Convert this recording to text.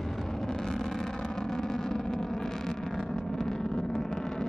(no speech)